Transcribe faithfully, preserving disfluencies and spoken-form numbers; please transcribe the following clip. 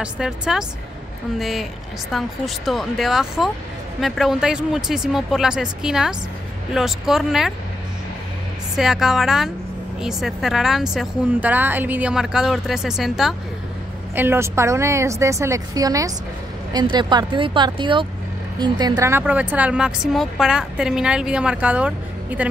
Las cerchas, donde están justo debajo. Me preguntáis muchísimo por las esquinas, los corners se acabarán y se cerrarán, se juntará el videomarcador trescientos sesenta en los parones de selecciones entre partido y partido. Intentarán aprovechar al máximo para terminar el videomarcador y terminar.